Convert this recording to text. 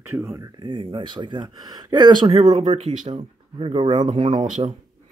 200, anything nice like that. Okay, this one here with a little bit of keystone. We're going to go around the horn also.